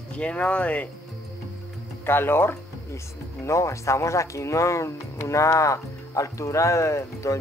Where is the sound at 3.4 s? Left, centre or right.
Left.